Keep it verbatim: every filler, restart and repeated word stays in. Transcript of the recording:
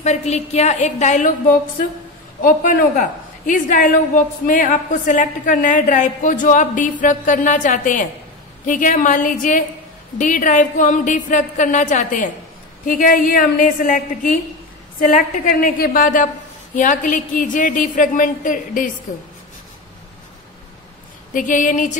पर क्लिक किया, एक dialogue box open होगा। इस डायलॉग बॉक्स में आपको सेलेक्ट करना है ड्राइव को जो आप डीफ्रैग करना चाहते हैं। ठीक है, मान लीजिए डी ड्राइव को हम डीफ्रैग करना चाहते हैं। ठीक है, ये हमने सेलेक्ट की। सेलेक्ट करने के बाद आप यहाँ क्लिक कीजिए डीफ्रेगमेंट डिस्क। देखिए ये नीचे।